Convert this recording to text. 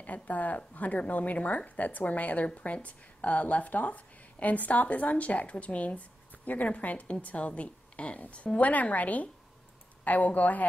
At the 100 millimeter mark, that's where my other print left off. And stop is unchecked, which means you're going to print until the end. When I'm ready, I will go ahead.